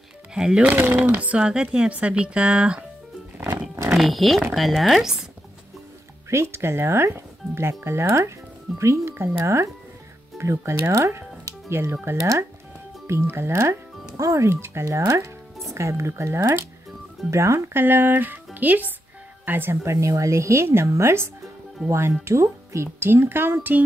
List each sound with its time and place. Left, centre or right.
0.3 s speech: centre
0.7 s speech: right
1.4 s a woman's voice: centre
3.9 s speech: centre
6.3 s speech: right
9.4 s speech: right
11.7 s speech: right
12.2 s speech: right
13.0 s speech: right
14.1 s speech: right
14.5 s speech: right
17.3 s speech: right
17.7 s speech: right
22.9 s speech: right